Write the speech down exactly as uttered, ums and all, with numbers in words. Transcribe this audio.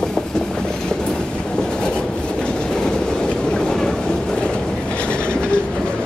(no speech)